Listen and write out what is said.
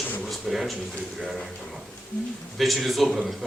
В розпорядженні територіальної громади, де через обраних.